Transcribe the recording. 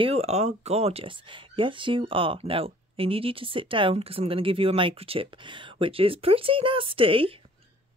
You are gorgeous. Yes, you are. Now, I need you to sit down because I'm going to give you a microchip, which is pretty nasty.